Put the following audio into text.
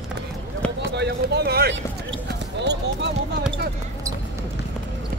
有冇幫佢？有冇幫佢？冇幫冇幫，起身。